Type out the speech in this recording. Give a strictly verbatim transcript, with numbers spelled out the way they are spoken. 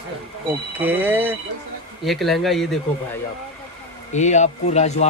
Okay. एक लहंगा ये देखो भाई आप, ये आपको राजवाड़ा।